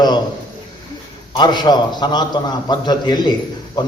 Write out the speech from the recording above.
ಆರ್ಷ ಸನಾತನ ಪದ್ಧತಿಯಲ್ಲಿ.